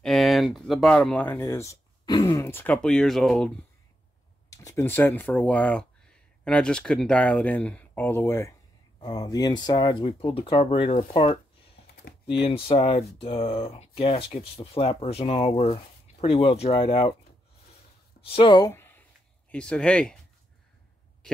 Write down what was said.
And the bottom line is, it's a couple years old. It's been setting for a while, and I just couldn't dial it in all the way. The insides, we pulled the carburetor apart. The inside gaskets, the flappers and all were pretty well dried out. So he said, hey,